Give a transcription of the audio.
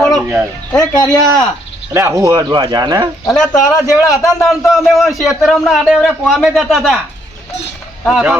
એ કારિયા. એટલે હું હડવા જા ને. અલ્યા, તારા જેવડા હતા ને તાણ તો અમે ઓમ શેતરમના આડે અવડે કોમે જતા હતા. આ.